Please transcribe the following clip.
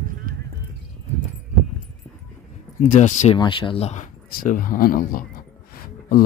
Just say mashallah, Subhanallah.